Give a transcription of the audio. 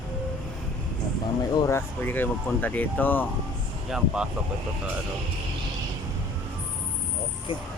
At may oras, pwede kayo magpunta dito. Yan, pasok ito sa ano. Okay.